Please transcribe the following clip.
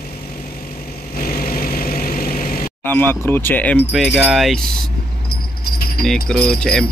Sama kru CMP guys. Ini kru CMP.